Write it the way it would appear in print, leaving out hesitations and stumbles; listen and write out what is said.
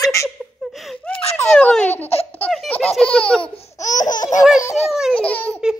What are you doing? What are you doing? You are silly.